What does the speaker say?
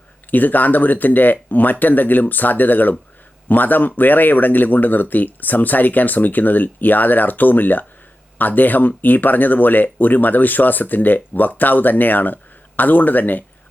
ഇത് കാന്തപുരത്തിന്റെ മറ്റെന്തെങ്കിലും സാധ്യതകളും മതം വേറെ എവിടെങ്കിലും കൊണ്ട് നിർത്തി സംസാരിക്കാൻ ശ്രമിക്കുന്നതിൽ യാതൊരർത്ഥവുമില്ല. അദ്ദേഹം ഈ പറഞ്ഞതുപോലെ ഒരു മതവിശ്വാസത്തിന്റെ വക്താവ് തന്നെയാണ്. അതുകൊണ്ട് തന്നെ.